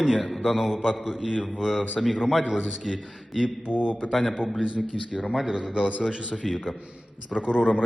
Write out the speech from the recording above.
В даному випадку і в самій громаді Лозівській, і по питання по Близнюківській громаді розглядала селище Софіївка з прокурором.